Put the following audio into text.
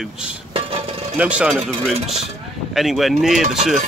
No sign of the roots anywhere near the surface.